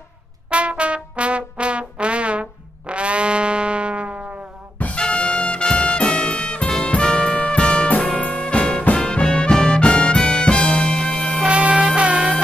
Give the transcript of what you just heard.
(no speech)